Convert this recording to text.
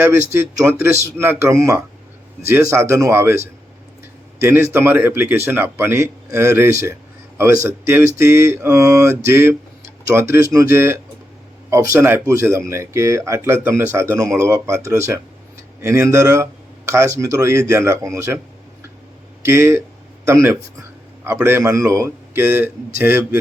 27થી 34ના ક્રમમાં જે સાધનો આવે છે તેની જ તમારે એપ્લિકેશન આપવાની રહેશે. હવે 27થી જે 34નું જે ઓપ્શન આપ્યું છે તમને કે આટલા જ તમને સાધનો મળવા પાત્ર છે, એની અંદર ખાસ મિત્રો એ ધ્યાન રાખવાનું છે કે તમને આપણે માની લો કે જે.